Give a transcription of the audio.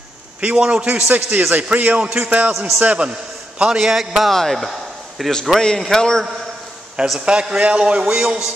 P10260 is a pre-owned 2007 Pontiac Vibe. It is gray in color, has the factory alloy wheels.